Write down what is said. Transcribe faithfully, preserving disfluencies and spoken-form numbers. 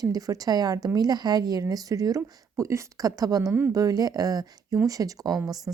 Şimdi fırça yardımıyla her yerine sürüyorum. Bu üst tabanının böyle e, yumuşacık olmasını.